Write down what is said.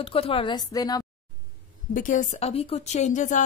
खुद को थोड़ा रेस्ट देना, because अभी कुछ चेंजेस आ।